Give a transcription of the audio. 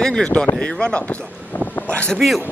English don, yeah, he ran up. He's like, oh, that's a Beatle.